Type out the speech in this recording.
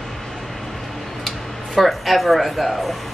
Forever ago.